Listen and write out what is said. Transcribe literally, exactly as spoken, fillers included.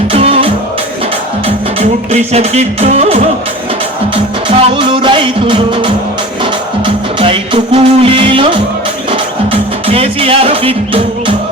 Nutrition kit, కౌలు రైతులు, రైతు కూలీలు, కేసీఆర్ కిట్టు.